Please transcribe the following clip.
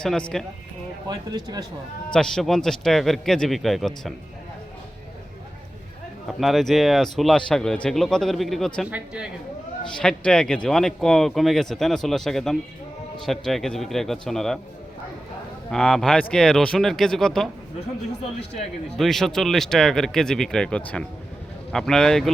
আজকে? 45 টাকা শো। 450 টাকা করে কেজি বিক্রয় করছেন। আপনার এই যে সোলার শাক রয়েছে, এগুলো কত করে বিক্রি করছেন? 60 টাকা কেজি। 60 টাকা কেজি, অনেক কমে গেছে তাই না? সোলার শাকের দাম 60 টাকা কেজি বিক্রয় করছে ওনারা। ভাই, আজকে রসুনের কেজি কত? রসুন 240 টাকা কেজি। 240 টাকা করে কেজি বিক্রয় করছেন আপনারা এগুলো।